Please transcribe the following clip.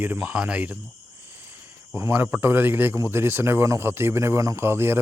മഹാനായിരുന്നു. ബഹുമാനപ്പെട്ടവരരികിലേക്ക് മുദരിസിനെ വേണം, ഖത്തീബിനെ വേണം, ഖാദിയാരെ.